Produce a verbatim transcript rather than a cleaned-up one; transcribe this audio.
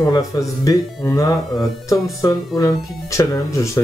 Sur la phase B, on a euh, Thompson Olympic Challenge. Je savais